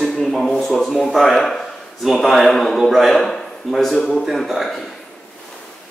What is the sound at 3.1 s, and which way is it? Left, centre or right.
Speech, centre.